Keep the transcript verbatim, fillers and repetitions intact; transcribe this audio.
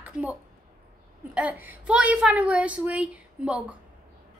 Mug, uh, fortieth anniversary mug.